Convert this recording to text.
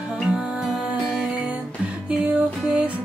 Your face.